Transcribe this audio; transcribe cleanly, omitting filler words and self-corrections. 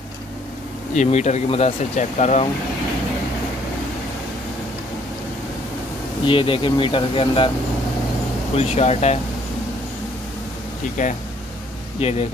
ये मीटर की मदद से चेक कर रहा हूँ। ये देखें मीटर के अंदर फुल शॉर्ट है, ठीक है। ये देखें।